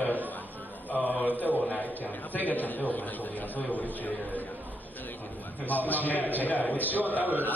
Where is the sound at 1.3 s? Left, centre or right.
Left.